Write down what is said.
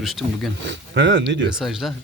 Görüştüm bugün. He, ne diyor? Mesajla.